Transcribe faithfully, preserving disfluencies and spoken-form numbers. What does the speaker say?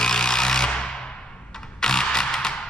(no speech)